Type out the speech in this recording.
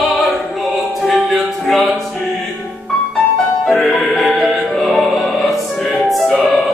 Degli oltraggi e la senza.